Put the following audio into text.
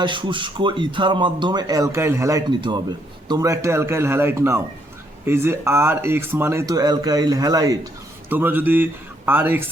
শুষ্ক ইথার মাধ্যমে alkyl halide নিতে হবে। তোমরা একটা অ্যালকাইল হ্যালাইড নাও, এই যে RX মানে তো অ্যালকাইল হ্যালাইড। তোমরা যদি RX।